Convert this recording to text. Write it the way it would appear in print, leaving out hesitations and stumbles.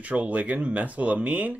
Neutral ligand methylamine.